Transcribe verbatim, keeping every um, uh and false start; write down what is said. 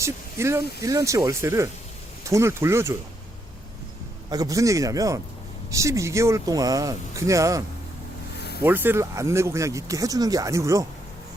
십일 년, 일 년치 월세를 돈을 돌려줘요. 아, 그 무슨 얘기냐면 십이 개월 동안 그냥 월세를 안 내고 그냥 있게 해주는 게 아니고요.